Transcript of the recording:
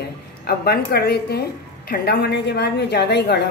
अब बंद कर देते हैं। ठंडा होने के बाद में ज़्यादा ही गाढ़ा।